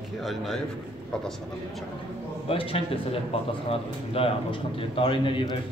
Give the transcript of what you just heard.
Այլ նաև պատասխանատվության։ Բայց չենք տեսել այդ պատասխանատվություն, դա է ամբողջ խնդիրը։ Տարիներ ի վեր։